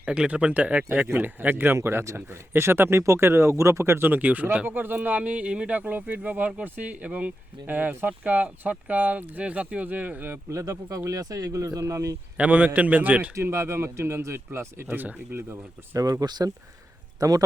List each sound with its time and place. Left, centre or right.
0.3 s speech: right
1.2 s speech: right
3.0 s speech: right
4.0 s speech: right
10.5 s speech: right
12.4 s speech: right
13.3 s speech: right
14.9 s speech: right
15.4 s speech: right